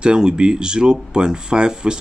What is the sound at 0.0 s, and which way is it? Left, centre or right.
Speech, right.